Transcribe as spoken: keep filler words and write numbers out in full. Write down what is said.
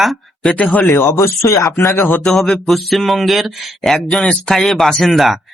পেতে হলে অবশ্যই আপনাকে হতে হবে পশ্চিমবঙ্গের একজন স্থায়ী বাসিন্দা।